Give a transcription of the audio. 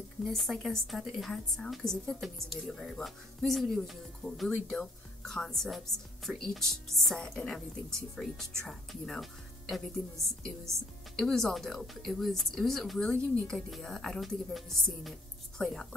I guess, that it had sound, because it fit the music video very well. The music video was really cool, really dope concepts for each set and everything too, for each track, you know. Everything was, it was all dope. It was a really unique idea. I don't think I've ever seen it played out.